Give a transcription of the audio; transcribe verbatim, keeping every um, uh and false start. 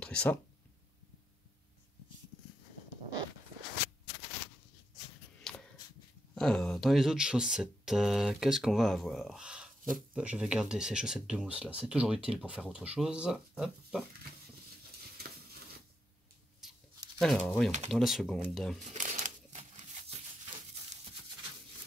Ça. Alors, dans les autres chaussettes, euh, qu'est-ce qu'on va avoir? Hop, je vais garder ces chaussettes de mousse là, c'est toujours utile pour faire autre chose. Hop. Alors, voyons, dans la seconde.